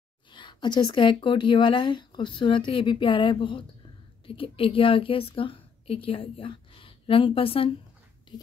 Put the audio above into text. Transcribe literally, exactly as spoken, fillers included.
अच्छा, इसका एक कोट ये वाला है, खूबसूरत है, ये भी प्यारा है बहुत, ठीक है। एक ये आ गया इसका, एक ये आ गया, रंग पसंद, ठीक है।